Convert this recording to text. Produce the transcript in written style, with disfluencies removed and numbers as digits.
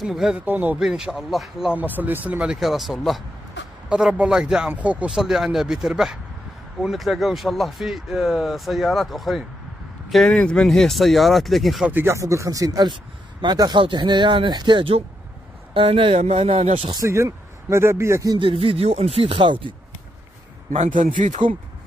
بهذه الطوموبيل ان شاء الله. اللهم صل وسلم عليك يا رسول الله. اضرب الله دعم خوك وصلي على النبي تربح، ونتلاقاو ان شاء الله في سيارات اخرين. كاينين من هي سيارات، لكن خاوتي كاع فوق 50,000. معناتها خاوتي حنايا نحتاجوا، انايا ما أنا شخصيا ماذا بيا كي ندير فيديو نفيد خاوتي، معناتها نفيدكم.